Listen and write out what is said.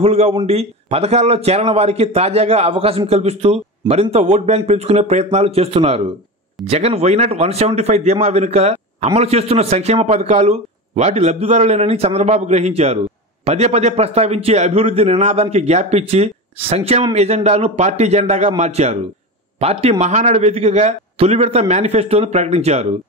అర్హులుగా ఉండి పథకాల్లో చేరని వారికి తాజాగా అవకాశం కల్పిస్తూ మరింత ఓట్ బ్యాంక్ పెంచుకునే ప్రయత్నాలు చేస్తున్నారు. జగన్ why not 175 ధీమా వెనుక అమలు చేస్తున్న సంక్షేమ పథకాలు వాటి లబ్ధిదారులేనని చంద్రబాబు గ్రహించారు. పదే పదే ప్రస్తావించే అభివృద్ధి నినాదానికి గ్యాప్ ఇచ్చి సంక్షేమం ఎజెండాను పార్టీ జెండాగా మార్చారు. పార్టీ మహానాడు వేదికగా తొలి విడత మేనిఫెస్టోను ప్రకటించారు.